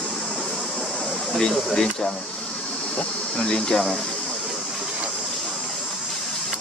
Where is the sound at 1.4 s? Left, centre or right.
Centre.